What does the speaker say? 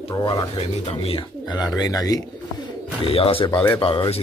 Toda la cremita mía, a la reina aquí, que ya la separé para ver si.